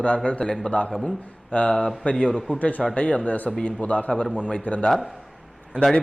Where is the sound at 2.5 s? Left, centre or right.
Left.